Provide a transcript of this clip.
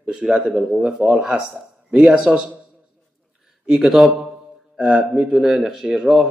به صورت بالقوه فعال هستند. به این اساس این کتاب می‌تونه نقشه راه.